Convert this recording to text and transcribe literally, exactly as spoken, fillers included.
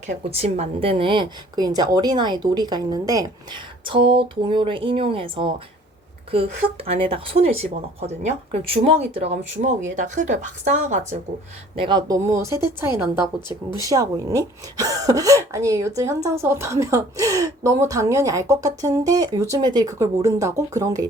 해갖고 집 만드는 그 이제 어린아이 놀이가 있는데 저 동요를 인용해서 그 흙 안에다가 손을 집어넣거든요. 그럼 주먹이 들어가면 주먹 위에다 흙을 막 쌓아가지고. 내가 너무 세대 차이 난다고 지금 무시하고 있니? 아니, 요즘 현장 수업하면 너무 당연히 알 것 같은데 요즘 애들이 그걸 모른다고? 그런 게.